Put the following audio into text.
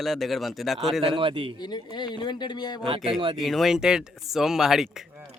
दगड बांधतोय, दाखव रे जरा. आतंकवादी. इन्व्हेंटेड मी आहे. ओके, इन्व्हेंटेड सोम महाडिक.